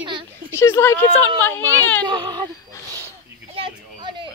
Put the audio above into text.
She's like, it's on my hand.